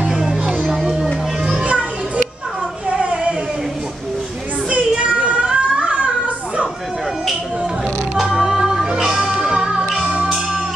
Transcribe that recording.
也已经报的。